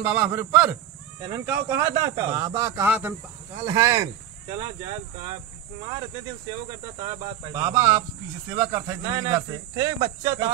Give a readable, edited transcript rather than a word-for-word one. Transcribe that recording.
बाबा हमरे ऊपर। इन्हन का कहा था? बाबा कहा था पागल हैं। चला जा, तुम्हार इतने दिन सेवा करता था, बात पहले। बाबा आप पीछे सेवा करते हैं जिंदगी भर से। ठीक बच्चा था।